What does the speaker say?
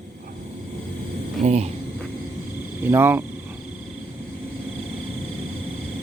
นี่ พี่น้อง